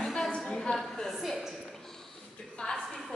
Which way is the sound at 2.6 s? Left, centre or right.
Left.